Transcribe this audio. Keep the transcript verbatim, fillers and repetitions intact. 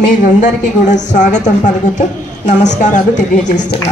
మీరందరికీ కూడా స్వాగతం పలుకుతూ నమస్కారాలు తెలియజేస్తున్నాను.